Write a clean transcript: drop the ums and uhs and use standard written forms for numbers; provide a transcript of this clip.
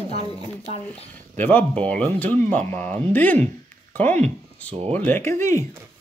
Ball, en ball. Det var ballen til mammaen din. Kom, så leker vi.